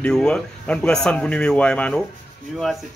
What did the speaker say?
Videyo a. Ann pran san pou nimewo a, Emano. Nimewo a se.